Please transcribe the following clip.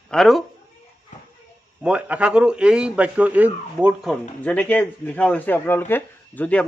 আৰু মই আশা কৰোঁ এই বাক্য, এই বৰ্ডখন যেনেকৈ লিখা হৈছে, আপোনালোকে যদি।